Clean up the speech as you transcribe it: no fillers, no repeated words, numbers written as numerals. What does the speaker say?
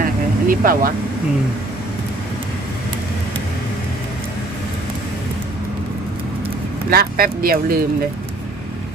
ากเลยอันนี้เปล่าวะ อืม ละแป๊บเดียวลืมเลย